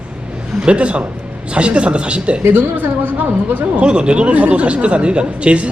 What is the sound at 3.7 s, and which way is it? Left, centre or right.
A man's voice, right.